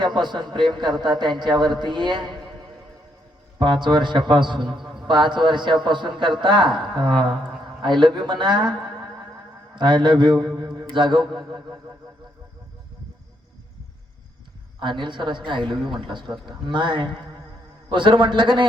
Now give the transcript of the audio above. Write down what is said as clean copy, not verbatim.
पासून प्रेम करता त्यांच्यावरती? 5 वर्षापासून. 5 वर्षापासून करता? हा. I love you म्हणा. I love you. जागव. अनिल सरासने I love you म्हटलास तू आता? नाही. हो सर, म्हटलं का नाही?